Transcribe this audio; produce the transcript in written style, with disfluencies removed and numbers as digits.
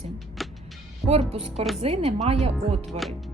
Корпус корзини має отвори.